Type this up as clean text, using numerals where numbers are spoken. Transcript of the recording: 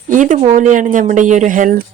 ഇതുപോലെയാണ് നമ്മുടെ ഈ ഒരു ഹെൽത്ത്.